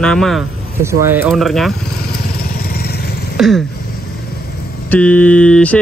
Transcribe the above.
Nama sesuai ownernya. Di C.